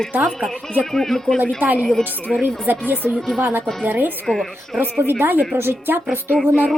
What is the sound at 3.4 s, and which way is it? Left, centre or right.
Speech, right.